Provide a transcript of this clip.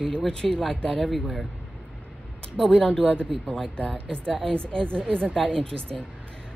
We're treated like that everywhere. But we don't do other people like that. Isn't that interesting?